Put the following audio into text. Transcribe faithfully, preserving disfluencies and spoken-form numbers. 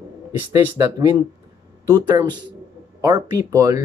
States that when two terms or people.